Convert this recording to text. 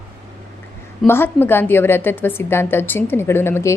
ಮಹಾತ್ಮ ಗಾಂಧಿಯವರ ತತ್ವ ಸಿದ್ಧಾಂತ ಚಿಂತನೆಗಳು ನಮಗೆ.